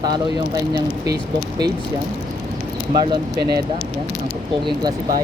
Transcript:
Follow yung kanyang Facebook page yan. Marlon Pineda, yan, ang Puging Classified.